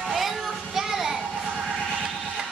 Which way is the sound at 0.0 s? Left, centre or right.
Centre.